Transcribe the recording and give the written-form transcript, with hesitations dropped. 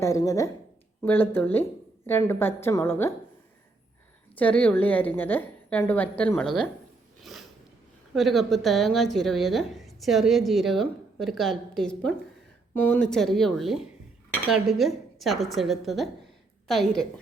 അരിഞ്ഞത്, വെളുത്തുള്ളി, 2 പച്ചമുളക്, ചെറിയ ഉള്ളി അരിഞ്ഞത്, 2 വറ്റൽമുളക്, 1 കപ്പ് തേങ്ങ ചിരവിയത്, ചെറിയ ജീരകം ഒരു 1/4 ടീസ്പൂൺ, 3 ചെറിയ ഉള്ളി, കടുക് ചതച്ചെടുത്തത്, തൈര്.